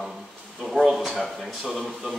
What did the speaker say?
The world was happening. So the